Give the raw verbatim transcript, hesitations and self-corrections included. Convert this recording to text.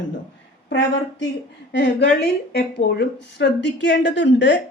പ്രവർത്തികളിൽ എപ്പോഴും ശ്രദ്ധിക്കേണ്ടതുണ്ട്.